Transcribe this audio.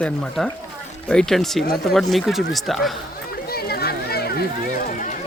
అనమాట. Wait and see, నాతో పాటు మీకు చూపిస్తా.